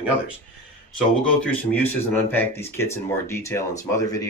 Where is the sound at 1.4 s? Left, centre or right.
Centre.